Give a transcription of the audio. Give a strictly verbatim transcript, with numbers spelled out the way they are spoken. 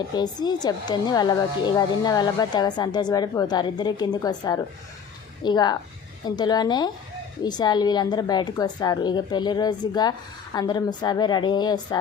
చెప్పేసి చెప్తుంది వల్లభకి. ఇక తిన్న వల్లభ తెగ సంతోషపడిపోతారు. ఇద్దరు కిందికి వస్తారు. ఇక ఇంతలోనే విశాల్ వీళ్ళందరూ బయటకు వస్తారు. ఇక పెళ్లి రోజుగా అందరూ ముస్తాబై రెడీ అయ్యి వస్తారు.